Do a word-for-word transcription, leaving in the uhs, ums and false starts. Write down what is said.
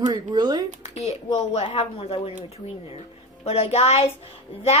Wait, really? Yeah, well, what happened was I went in between there. But, uh, guys, that.